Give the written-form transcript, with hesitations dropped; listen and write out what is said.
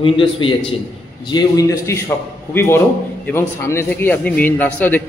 Windows পেয়ে যাচ্ছেন, যে উইন্ডোজটি সব খুবই বড় এবং সামনে থেকেই আপনি মেইন রাস্তাও দেখতে।